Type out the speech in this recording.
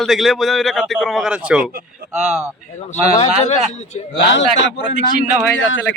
দেখলে বোঝা এটা কার্তিক কর্মকারের ছৌ। লালটা একটা প্রতীক চিহ্ন হয়ে যাচ্ছে।